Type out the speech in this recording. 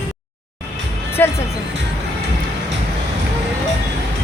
चल चल चल.